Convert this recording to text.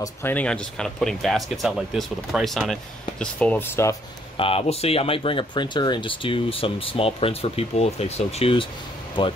I was planning on just kind of putting baskets out like this with a price on it, just full of stuff. We'll see. I might bring a printer and just do some small prints for people if they so choose. But